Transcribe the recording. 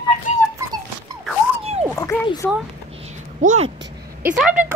Call you. Okay, so what? It's time to go.